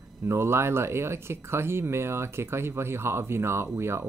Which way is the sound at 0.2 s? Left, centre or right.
Right.